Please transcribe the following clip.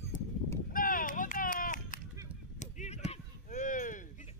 하나, 왔다.